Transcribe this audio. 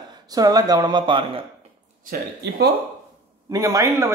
So நல்லா கவனமாக பாருங்கள். சரி, இப்போ நீங்கள் மைண்டில்